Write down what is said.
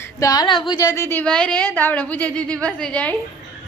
તો હાલો, પૂજા દીદી બહાર, તો આપણે પૂજા દીદી પાસે જાય.